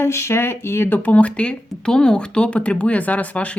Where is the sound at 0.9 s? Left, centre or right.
Left.